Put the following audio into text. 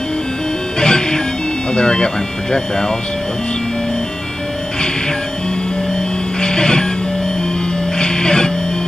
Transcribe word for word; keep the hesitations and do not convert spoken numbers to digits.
Oh, there I got my projectiles. Oops.